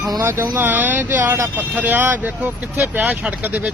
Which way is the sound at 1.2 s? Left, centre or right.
Right.